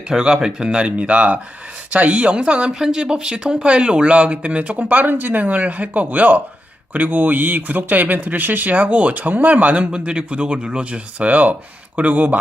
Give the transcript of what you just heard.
결과 발표 날입니다. 자, 이 영상은 편집 없이 통파일로 올라가기 때문에 조금 빠른 진행을 할 거고요. 그리고 이 구독자 이벤트를 실시하고 정말 많은 분들이 구독을 눌러주셨어요. 그리고